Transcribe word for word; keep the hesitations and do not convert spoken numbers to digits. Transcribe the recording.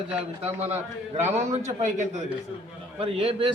జాబితా మన గ్రామం నుంచి పైకి వెళ్తుంది కదా సార్. మరి ఏ బేస్?